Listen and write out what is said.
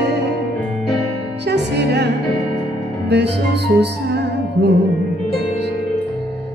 Ya serán besos usados.